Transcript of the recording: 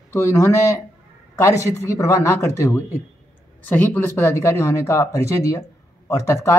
तो इन्होंने कार्य क्षेत्र की परवाह ना करते हुए एक सही पुलिस पदाधिकारी होने का परिचय दिया और तत्काल।